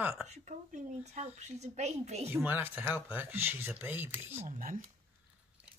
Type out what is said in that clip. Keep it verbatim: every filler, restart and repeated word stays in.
She probably needs help. She's a baby. You might have to help her because she's a baby. Come on, Mum.